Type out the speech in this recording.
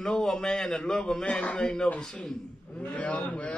Know a man and love a man you ain't never seen. Well.